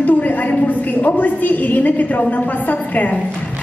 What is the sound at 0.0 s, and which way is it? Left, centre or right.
A woman's voice, left.